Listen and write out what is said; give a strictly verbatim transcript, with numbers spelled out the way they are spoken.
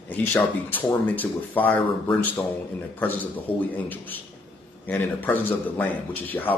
And he shall be tormented with fire and brimstone in the presence of the holy angels and in the presence of the Lamb, which is Yahweh.